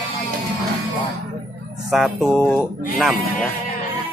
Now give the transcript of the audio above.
16 ya.